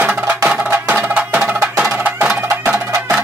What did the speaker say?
(no speech)